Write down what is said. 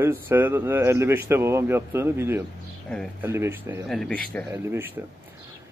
Sene 55'te babam yaptığını biliyorum. Evet. 55'te yapmış. 55'te. 55'te.